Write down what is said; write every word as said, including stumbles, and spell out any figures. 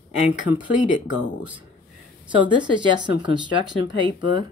and completed goals. So this is just some construction paper.